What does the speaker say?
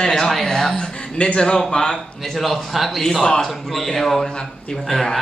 ไม่ใช่แล้ว Natural Park Natural Park Resort ชลบุรี นะครับที่พัทยา